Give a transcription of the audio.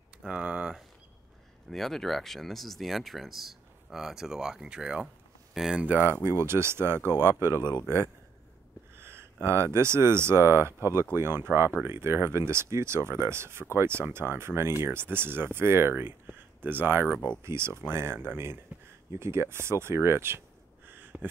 In the other direction, this is the entrance to the walking trail, and we will just go up it a little bit. This is publicly owned property. There have been disputes over this for quite some time, for many years. This is a very desirable piece of land. I mean, you could get filthy rich.